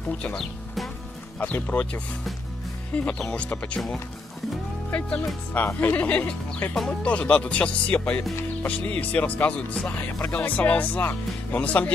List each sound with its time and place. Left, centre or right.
1.4 s speech: left
4.9 s speech: centre
5.5 s speech: left
5.9 s speech: centre
6.8 s speech: centre; by 11.9 s left